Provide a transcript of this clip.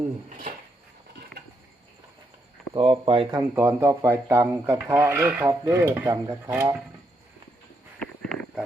ต่อไปขั้นตอนต่อไปตั้งกระทะเด้อครับเด้อตั้งกระทะ